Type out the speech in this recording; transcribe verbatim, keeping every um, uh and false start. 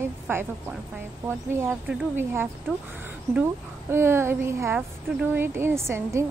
five upon five. What we have to do? We have to do uh, we have to do it in ascending.